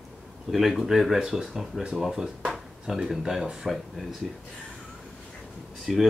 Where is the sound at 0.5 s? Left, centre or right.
Centre.